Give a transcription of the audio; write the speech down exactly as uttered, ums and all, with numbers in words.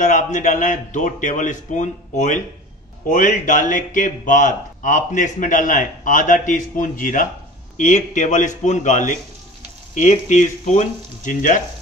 आपने डालना है दो table spoon oil. Oil डालने के बाद आपने इसमें डालना है आधा टीस्पून जीरा, एक table spoon garlic, एक टीस्पून जिंजर।